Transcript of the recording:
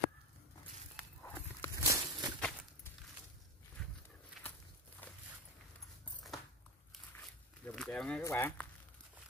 Giờ mình chèo nha các bạn.